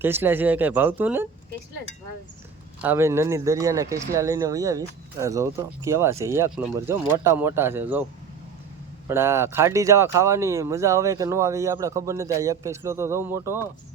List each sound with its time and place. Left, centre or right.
0.0 s speech: centre
2.8 s speech: centre
9.0 s speech: centre